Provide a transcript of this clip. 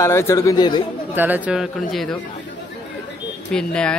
തല വെച്ചെടുക്കുകയും ചെയ്തു. തല വെച്ചെടുക്കുകയും ചെയ്തു. പിന്നെ.